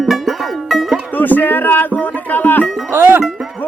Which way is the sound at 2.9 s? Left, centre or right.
Right.